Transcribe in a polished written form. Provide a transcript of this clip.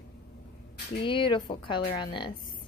Beautiful color on this.